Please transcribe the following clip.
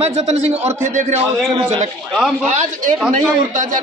मैं जतन सिंह और थे देख रहा हूँ चूरू झलक। आज एक नई और ताजा।